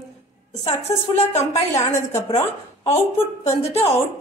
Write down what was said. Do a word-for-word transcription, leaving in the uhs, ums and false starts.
சக்ஸஸ்ஃபுல்லாக கம்பைல் ஆனதுக்கப்புறம் அவுட்புட் வந்துட்டு அவுட்.